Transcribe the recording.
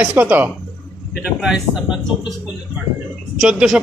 Price কত? এটা price আপনার 1400 পর্যন্ত রাখা যাবে। 1400।